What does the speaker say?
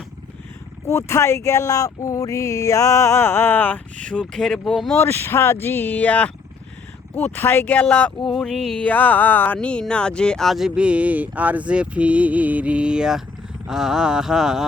কোথায় গেলা উড়িয়া সুখের বোমর সাজিয়া, কোথায় গেলা উড়িয়া, নিনা যে আসবে আর যে ফিরিয়া। আহা।